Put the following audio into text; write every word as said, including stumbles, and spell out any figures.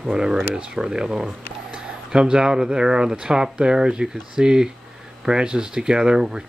Whatever it is for the other one. Comes out of there on the top there, as you can see, branches together.